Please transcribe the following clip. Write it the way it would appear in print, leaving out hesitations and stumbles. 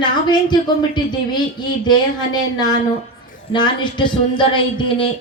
ನಾವೇನು ತಿಳ್ಕೊಂಡ್ಬಿಟ್ಟಿದ್ದೀವಿ, ಈ ದೇಹನೇ ನಾನು, ನಾನಿಷ್ಟು ಸುಂದರ ಇದ್ದೀನಿ.